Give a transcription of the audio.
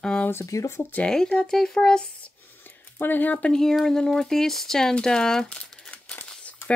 It was a beautiful day that day for us when it happened here in the Northeast, and it's